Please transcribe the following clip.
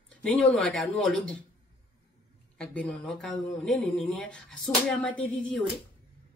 Ne nyɔnua ɖa nua le ɖu. Agbenɔnɔ kawoe wɔn ne nenene asuxɔa ma te vivi o ɖe.